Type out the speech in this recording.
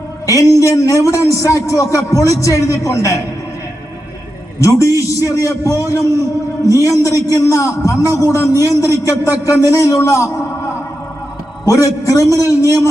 Indian evidence ആക്ടും ഒക്കെ പൊളിച്ചെഴുതിക്കൊണ്ട് ജുഡീഷ്യറിയെ പോലും നിയന്ത്രിക്കുന്ന, ഭരണകൂടം നിയന്ത്രിക്കത്തക്ക നിലയിലുള്ള ഒരു ക്രിമിനൽ നിയമ.